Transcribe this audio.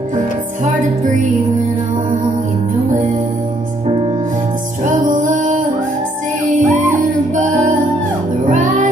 It's hard to breathe when all you know is the struggle of staying above the.